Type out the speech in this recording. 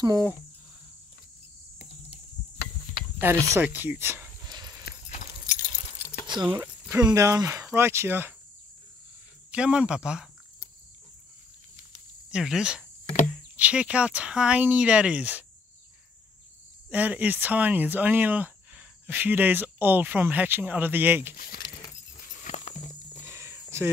More. That is so cute. So I'm gonna put him down right here. Come on, Papa. There it is. Check how tiny that is. That is tiny. It's only a few days old from hatching out of the egg. So